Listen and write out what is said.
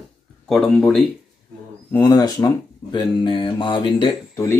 കൊടംപുളി, 3 കഷ്ണം പിന്നെ മാവിന്റെ തൊലി.